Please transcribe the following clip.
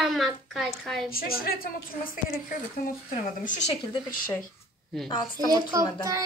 Kaykay bu. Şu şuraya tam oturması gerekiyordu. Tam oturtamadım. Şu şekilde bir şey. Altı tam oturmadı. Helikopter.